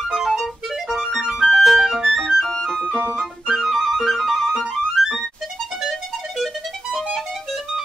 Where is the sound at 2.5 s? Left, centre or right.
Centre.